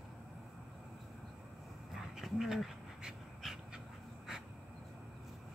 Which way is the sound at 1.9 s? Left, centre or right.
Centre.